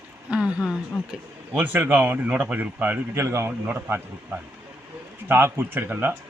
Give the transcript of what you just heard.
ఆహా, okay. Wholesale కావాలంటే 110 రూపాయలు, రిటైల్ కావాలంటే 125 రూపాయలు. స్టాక్ వచ్చేకల్లా.